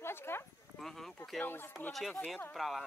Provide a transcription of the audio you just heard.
Lado de cá? Uhum, porque não tinha vento pra lá.